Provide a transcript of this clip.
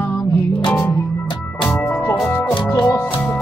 Here. Of course, of course.